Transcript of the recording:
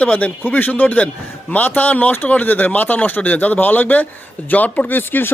পারেন। খুবই সুন্দর ডিজাইন, মাথা নষ্ট করে ডিজাইন, মাথা নষ্ট ডিজাইন। যাদের ভালো লাগবে ঝটপট করে স্ক্রিন।